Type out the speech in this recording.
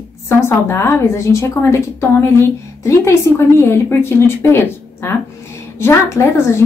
São saudáveis, a gente recomenda que tome ali 35 ml por quilo de peso, tá? Já atletas, a gente